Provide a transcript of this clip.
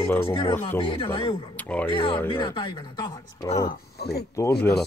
Tulee joku musta sunnuntaina. Ai ai ai. Minä päivänä tahansa. Joo, tuttu on siellä.